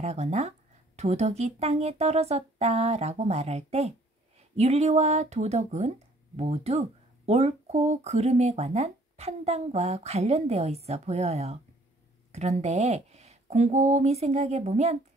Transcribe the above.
말하거나 도덕이 땅에 떨어졌다 라고 말할 때 윤리와 도덕은 모두 옳고 그름에 관한 판단과 관련되어 있어 보여요. 그런데 곰곰이 생각해 보면